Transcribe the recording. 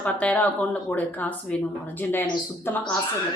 10,000 அக்கௌண்ட்டில் போடு, காசு வேணும் அர்ஜென்ட்டாக. எனக்கு சுத்தமாக காசு இல்லை.